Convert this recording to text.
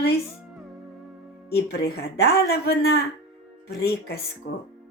І пригадала вона приказку.